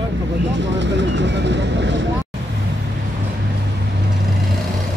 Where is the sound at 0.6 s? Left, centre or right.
Right.